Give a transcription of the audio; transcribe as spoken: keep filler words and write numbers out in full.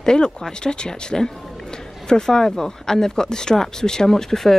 They look quite stretchy actually for a fiver, and they've got the straps, which I much prefer.